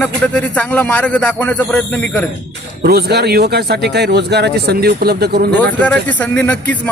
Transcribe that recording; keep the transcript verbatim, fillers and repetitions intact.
कुठेतरी चांगला मार्ग दाखवण्याचा प्रयत्न मी करेन. रोजगार, युवकांसाठी काही रोजगाराची संधी उपलब्ध करून देणार? रोजगाराची संधी नक्कीच.